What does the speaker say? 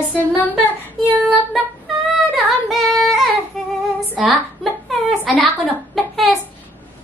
Remember, you love me a mess. Ah, mess. Ana ako no, mess.